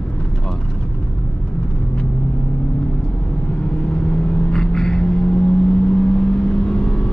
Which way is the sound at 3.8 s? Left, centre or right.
Centre.